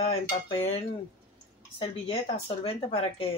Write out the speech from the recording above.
En papel servilleta absorbente para que